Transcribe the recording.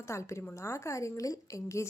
താല്പര്യമുള്ളൂ. ആ കാര്യങ്ങളിൽ എൻഗേജ്.